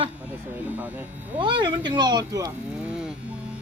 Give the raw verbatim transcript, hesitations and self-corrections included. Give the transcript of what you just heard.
พอได้สวยน้ำเปล่าได้ โอ้ยมันจังรอตัว อืม